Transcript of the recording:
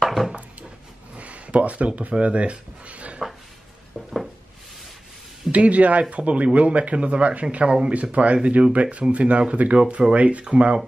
But I still prefer this. DJI probably will make another action cam. I wouldn't be surprised if they do make something now because the GoPro 8's come out.